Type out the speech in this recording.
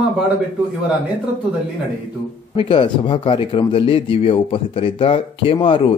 ಬಾಡಬೆಟ್ಟು ಇವರ ನೇತೃತ್ವದಲ್ಲಿ ನಡೆಯಿತು. ಧಾರ್ಮಿಕ ಸಭಾ ಕಾರ್ಯಕ್ರಮದಲ್ಲಿ ದಿವ್ಯ ಉಪಸ್ಥಿತರಿದ್ದ ಕೇಮಾರು.